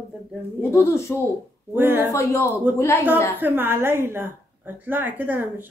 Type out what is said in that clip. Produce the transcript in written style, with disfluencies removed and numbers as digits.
ودودو شو وام فياض وليلى. والطبخ مع ليلى. اطلعي كده، أنا مش.